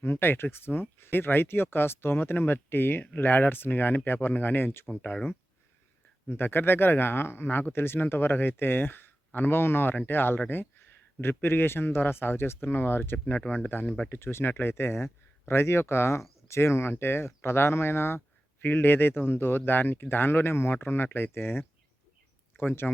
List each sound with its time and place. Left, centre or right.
0.0 s speech: left
6.2 s speech: left
14.1 s speech: left